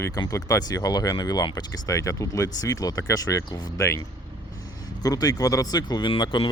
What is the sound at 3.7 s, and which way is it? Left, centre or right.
Speech, left.